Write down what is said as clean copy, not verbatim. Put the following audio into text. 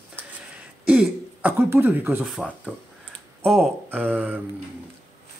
E a quel punto che cosa ho fatto? Ho